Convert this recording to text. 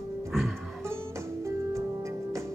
(no speech)